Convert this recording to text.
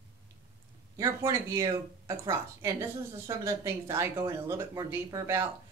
your point of view across. And this is some of the things that I go in a little bit more deeper about.